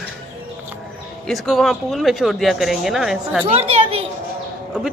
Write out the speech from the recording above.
इसको वहाँ पूल में छोड़ दिया करेंगे ना। छोड़ दे अभी। अभी।